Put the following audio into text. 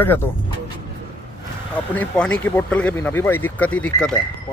क्या तो अपनी पानी की बोतल के बिना भी भाई दिक्कत ही दिक्कत है।